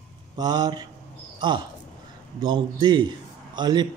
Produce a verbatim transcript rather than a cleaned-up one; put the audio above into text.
Par A. Donc D, aller.